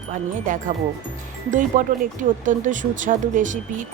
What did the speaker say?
বানিয়ে দেখাবো। দই পটল একটি অত্যন্ত সুস্বাদু রেসিপি।